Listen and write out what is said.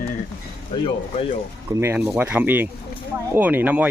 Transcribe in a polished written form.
ไปโยไปโย คุณแม่อันบอกว่าทำเอง โอ้นี่น้ำอ้อย